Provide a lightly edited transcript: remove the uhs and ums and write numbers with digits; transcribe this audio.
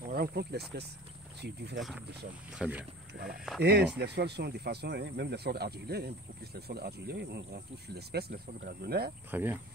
On rencontre l'espèce sur différents types de sols. Très bien. Voilà. Et les sols sont de façon, hein, même les sols argileux, hein, beaucoup plus les sols argileux, on rencontre l'espèce, les sols gravillonnaires. Très bien.